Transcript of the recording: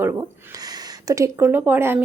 করব। তো ঠিক করলো। পরে আমি।